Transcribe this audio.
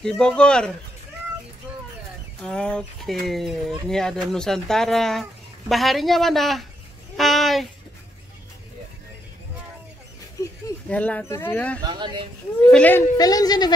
Di Bogor. Oke, ini ada Nusantara. Baharinya mana? Hai. Yalah, itu dia. Felin, Felin sini.